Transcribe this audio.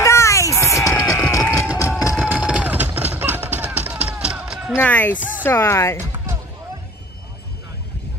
Nice! Nice shot.